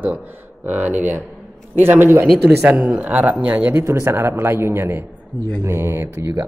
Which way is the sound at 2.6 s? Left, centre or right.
Right.